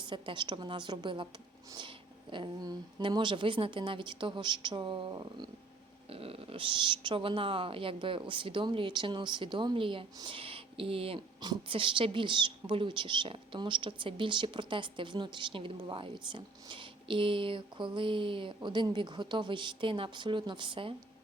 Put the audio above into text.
Все те, що вона зробила, не може визнати навіть того, що вона якби усвідомлює чи не усвідомлює. І це ще більш болючіше, тому що це більші протести внутрішні відбуваються. І коли один бік готовий йти на абсолютно все,